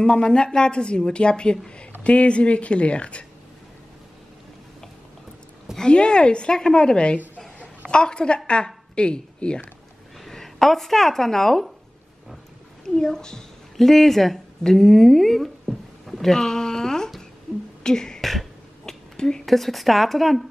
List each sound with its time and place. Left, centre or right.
0.1 s a woman's voice: left
5.8 s a woman's voice: left
10.2 s speech: centre
12.9 s a woman's voice: centre
17.8 s beatboxing: centre
18.2 s beatboxing: centre
19.1 s a woman's voice: centre
19.4 s a woman's voice: centre